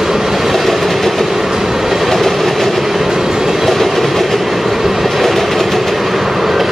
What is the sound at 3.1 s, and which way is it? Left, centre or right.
Train, centre.